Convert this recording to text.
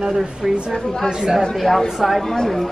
Another freezer because you have the outside one.